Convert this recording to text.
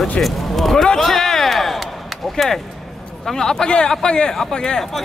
그렇지. 그렇지. 오케이. 쌍용 압박해, 압박해, 압박해.